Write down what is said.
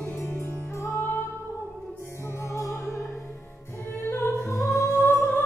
Como un sol.